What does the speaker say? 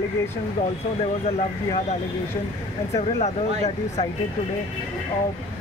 Allegations also, there was a love jihad allegation and several others that you cited today.